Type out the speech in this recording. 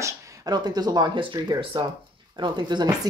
I don't think there's a long history here, so I don't think there's any